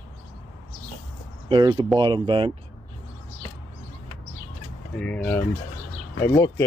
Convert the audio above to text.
There's the bottom vent. And I looked